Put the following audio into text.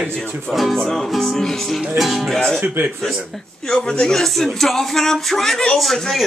Too far apart. Song, That instrument's too big for him. You're overthinking. Listen, Dolphin, I'm trying to overthinking.